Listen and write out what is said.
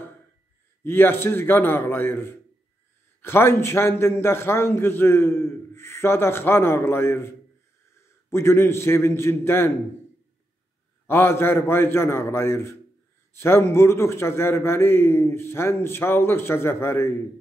Yiyəsiz qan ağlayır. Xan kəndində xan qızı, Şuşada xan ağlayır. Bugünün sevincindən Azərbaycan ağlayır. Sən vurduqca zərbəni, sən çaldıqca zəfəri.